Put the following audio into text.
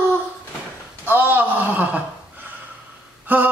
Oh.